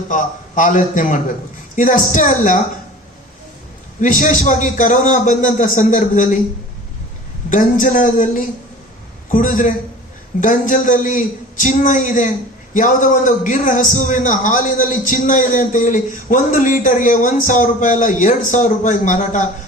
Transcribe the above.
ಆಲೋಚನೆ ಮಾಡಬೇಕು. ಇದಷ್ಟೇ ಅಲ್ಲ, ವಿಶೇಷವಾಗಿ ಕರೋನಾ ಬಂದಂಥ ಸಂದರ್ಭದಲ್ಲಿ ಗಂಜಲದಲ್ಲಿ ಕುಡಿದ್ರೆ ಗಂಜಲದಲ್ಲಿ ಚಿನ್ನ ಇದೆ, ಯಾವುದೋ ಒಂದು ಗಿರ್ ಹಸುವಿನ ಹಾಲಿನಲ್ಲಿ ಚಿನ್ನ ಇದೆ ಅಂತ ಹೇಳಿ 1 ಲೀಟರ್ಗೆ 1,000 ರೂಪಾಯಿ ಅಲ್ಲ, 2,000 ರೂಪಾಯಿಗೆ ಮಾರಾಟ.